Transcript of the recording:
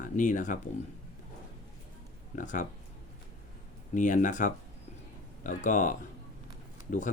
นี่นะครับผม นะครับ เนียนนะครับ แล้วก็ ดูข้าง